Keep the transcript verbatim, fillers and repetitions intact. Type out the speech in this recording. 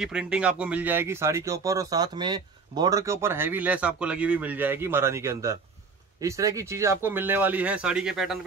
Printing आपको मिल जाएगी साड़ी के ऊपर और साथ में बॉर्डर के ऊपर हैवी लेस आपको लगी हुई मिल जाएगी महारानी के अंदर। इस तरह की चीजें आपको मिलने वाली है साड़ी के पैटर्न।